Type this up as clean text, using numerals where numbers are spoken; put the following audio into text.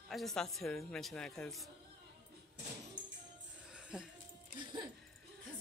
I just thought to mention that because.